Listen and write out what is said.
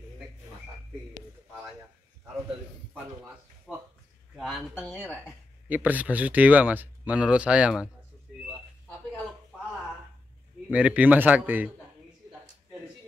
Ini Bima Sakti ini kepalanya. Kalau dari depan Mas, wah ganteng ya rek. Ini persis Basudewa Mas, menurut saya Mas. Basudewa. Tapi kalau kepala mirip Bima Sakti. Dari sini.